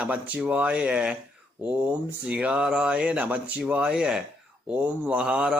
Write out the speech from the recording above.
நமச்சிவாய. ஓம் சிகாராய நமச்சிவாய. ஓம் வகார.